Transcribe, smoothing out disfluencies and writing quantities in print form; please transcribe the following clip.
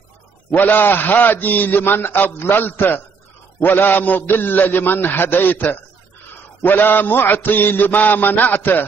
ولا هادي لمن أضللت، ولا مضل لمن هديت، ولا معطي لما منعت.